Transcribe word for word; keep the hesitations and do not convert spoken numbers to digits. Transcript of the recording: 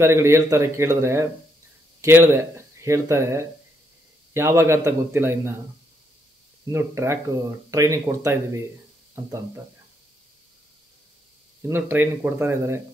ಅಧಿಕಾರಿಗಳು ಹೇಳ್ತಾರೆ, ಕೇಳಿದ್ರೆ ಕೇಳಿದೆ ಹೇಳ್ತಾರೆ ಯಾವಾಗ ಅಂತ ಗೊತ್ತಿಲ್ಲ, ಇನ್ನು ಇನ್ನೂ ಟ್ರ್ಯಾಕ್ ಟ್ರೈನಿಂಗ್ ಕೊಡ್ತಾ ಇದ್ದೀವಿ ಅಂತ ಅಂತಾರೆ. ಇನ್ನೂ ಟ್ರೈನಿಂಗ್ ಕೊಡ್ತಾನೆ ಇದ್ದಾರೆ.